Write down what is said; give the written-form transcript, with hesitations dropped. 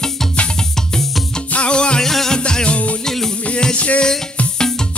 Àwọn àyàn tayọ̀ onílù mi ẹ ṣe.